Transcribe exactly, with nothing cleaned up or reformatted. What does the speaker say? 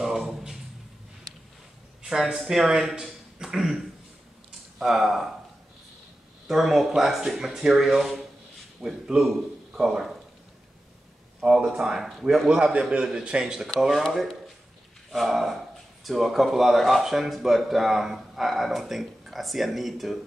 So transparent uh, thermoplastic material with blue color all the time. We will have the ability to change the color of it uh, to a couple other options, but um, I, I don't think I see a need to.